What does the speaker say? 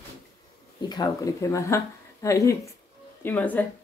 იქ ავკრიფე, მაგრამ აი იქ იმაზე.